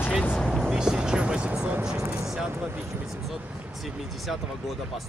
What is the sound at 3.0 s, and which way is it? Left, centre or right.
Speech, centre.